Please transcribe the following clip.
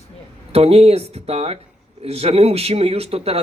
To nie jest tak, że my musimy już to teraz.